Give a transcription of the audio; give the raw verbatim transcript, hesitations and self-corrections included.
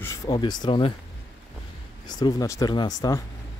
Już w obie strony. Jest równa czternasta.